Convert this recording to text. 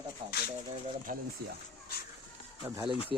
এটা Valencia, Valencia.